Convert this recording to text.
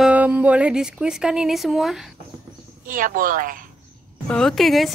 Boleh di squeeze kan ini semua? Iya boleh. Oke guys,